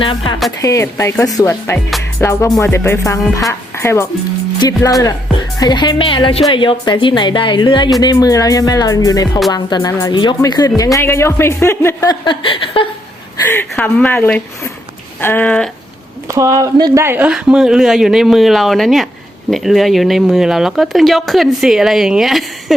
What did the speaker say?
นะพระก็เทศไปก็สวดไป เราก็มัวแต่ไปฟังพระให้บอกจิตเราแหละให้แม่เราช่วยยกแต่ที่ไหนได้เรืออยู่ในมือเราใช่ไหมเราอยู่ในภวังค์ตอนนั้นเรายกไม่ขึ้นยังไงก็ยกไม่ขึ้น ขำมากเลย พอนึกได้ เออมือเรืออยู่ในมือเรานะเนี่ยเรืออยู่ในมือเราเราก็ต้องยกขึ้นสิอะไรอย่างเงี้ย